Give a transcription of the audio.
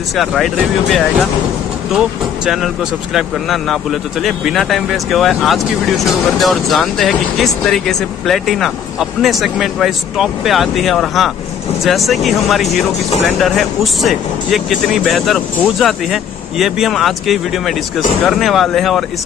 इसका ride review भी आएगा, तो चैनल को सब्सक्राइब करना ना भूले। तो चलिए बिना टाइम वेस्ट किए हुए आज की वीडियो शुरू करते हैं और जानते हैं कि किस तरीके से प्लेटिना अपने segment wise top पे आती है और हाँ, जैसे कि हमारी हीरो की स्प्लेंडर है उससे ये कितनी बेहतर हो जाती है, ये भी हम आज के वीडियो में डिस्कस करने वाले हैं। और इस